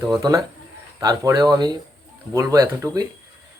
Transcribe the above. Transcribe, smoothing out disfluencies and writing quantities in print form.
হতো না। তারপরেও আমি বলবো এতটুকুই।